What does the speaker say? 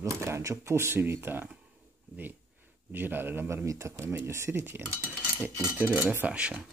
Bloccaggio, possibilità di girare la marmitta come meglio si ritiene e ulteriore fascia.